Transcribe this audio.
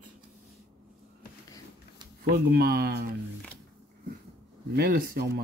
Fugman. Melisoma.